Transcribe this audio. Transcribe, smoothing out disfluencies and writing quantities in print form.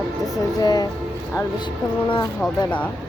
লাগতেছে যে আর বেশিক্ষণ মনে হয় হবে না।